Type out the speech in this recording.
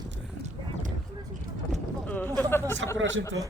사쿠라 쉼터.